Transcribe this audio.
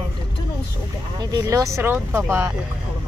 De tunnels op de A. Maybe Lost Road pa ba?